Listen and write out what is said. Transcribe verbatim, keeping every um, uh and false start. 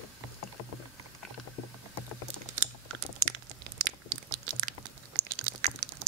(no speech)